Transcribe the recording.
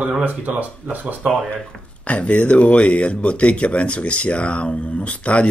Pordenone ha scritto la sua storia, ecco. Vedete voi, il Bottecchia penso che sia uno stadio